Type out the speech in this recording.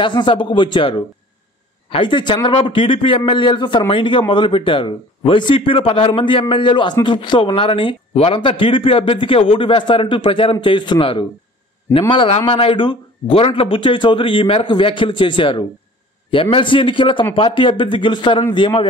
శాసనసభకు వచ్చారు. అయితే చంద్రబాబు టీడీపీ ఎమ్మెల్యేలతో తన మైండ్గా మొదలుపెట్టారు. వైసీపీలో 16 మంది ఎమ్మెల్యేలు అసంతృప్తితో ఉన్నారని, వారంతా టీడీపీ అభ్యర్థికే ఓటు వేస్తారంటూ ప్రచారం చేయిస్తున్నారు. నిమ్మల రామానాయుడు, గోరంట్ల బుచ్చయ్య చౌదరి ఈ మేరకు వ్యాఖ్యలు చేశారు. ఎమ్మెల్సీ ఎన్నికల్లో తమ పార్టీ అభ్యర్థి గెలుస్తారని ధీమా.